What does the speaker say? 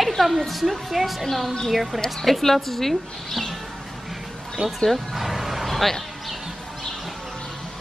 De kant met snoepjes en dan hier voor de rest. Even laten zien. Wat ja? Oh ja.